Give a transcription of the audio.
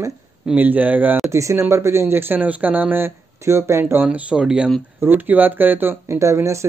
में मिल जाएगा। तीसरे नंबर पे जो इंजेक्शन है उसका नाम है thiopentone sodium. Root की बात करें तो इंट्रावेनस से।